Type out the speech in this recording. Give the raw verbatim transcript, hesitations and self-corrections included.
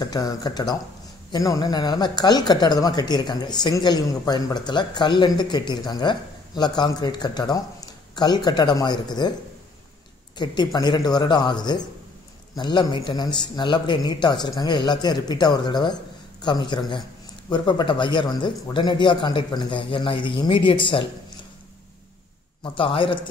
கட்ட கட்டடம். இன்னொன்று நிலைமை கல் கட்டடமாக கட்டியிருக்காங்க. செங்கல் இவங்க பயன்படுத்தலை, கல்லண்டு கட்டியிருக்காங்க. நல்லா காங்கிரீட் கட்டடம், கல் கட்டடமாக இருக்குது. கட்டி பன்னிரெண்டு வருடம் ஆகுது. நல்ல மெயின்டெனன்ஸ், நல்லபடியாக நீட்டாக வச்சுருக்காங்க. எல்லாத்தையும் ரிப்பீட்டாக ஒரு தடவை காமிக்கிறோங்க. விருப்பப்பட்ட பையர் வந்து உடனடியாக கான்டாக்ட் பண்ணுங்கள். ஏன்னா இது இமீடியட் சேல். மொத்தம் ஆயிரத்தி.